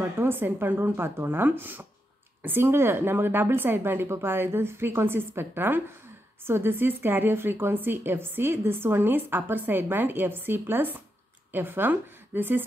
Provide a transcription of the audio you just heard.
மட்டும் send பண்ணுறோன்னு பார்த்தோன்னா, single நமக்கு double side pant. இப்போ இது frequency spectrum. So this is carrier frequency FC, this one is upper side band FC plus FM, this is.